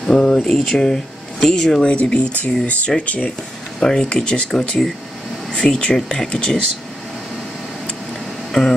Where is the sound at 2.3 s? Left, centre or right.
Left.